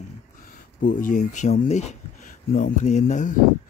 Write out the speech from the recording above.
ពួកយើងខ្ញុំនេះនាំគ្នានៅ។